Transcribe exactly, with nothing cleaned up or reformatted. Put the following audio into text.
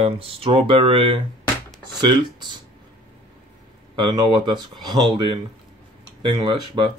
Um, strawberry sylt. I don't know what that's called in English, but.